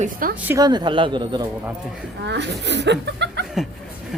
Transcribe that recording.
있어? 시간을 달라 그러더라고, 나한테. 아.